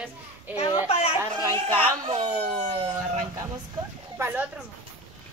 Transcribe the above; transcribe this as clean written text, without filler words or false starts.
Arrancamos con... Para el otro.